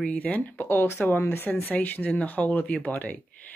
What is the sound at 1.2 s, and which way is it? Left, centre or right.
Speech, left.